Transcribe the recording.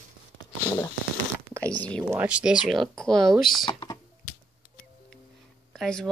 Guys, if you watch this real close, guys,